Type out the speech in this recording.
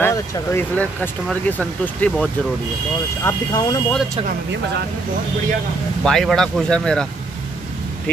बहुत अच्छा तो इसलिए कस्टमर की संतुष्टि बहुत ज़रूरी है। बहुत अच्छा, आप दिखाओ ना, बहुत अच्छा काम है भैया, मजाक में बहुत बढ़िया काम है। भाई बड़ा खुश है मेरा।